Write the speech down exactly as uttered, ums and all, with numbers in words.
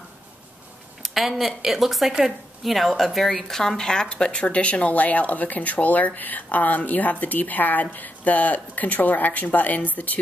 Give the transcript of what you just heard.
And it looks like a, you know, a very compact but traditional layout of a controller. Um, you have the D-pad, the controller action buttons, the two